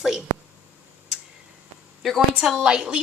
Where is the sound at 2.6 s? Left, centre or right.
Centre.